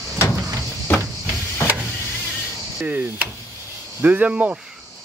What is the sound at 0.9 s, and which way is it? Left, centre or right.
Vehicle, left.